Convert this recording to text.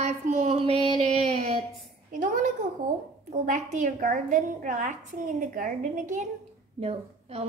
5 more minutes. You don't want to go home? Go back to your garden, relaxing in the garden again? No.